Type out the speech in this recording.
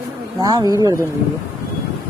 ഞാൻ വീഡിയോ എടുത്തോണ്ടിരിക്കുക.